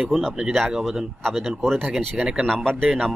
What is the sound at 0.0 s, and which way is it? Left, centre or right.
Speech, centre.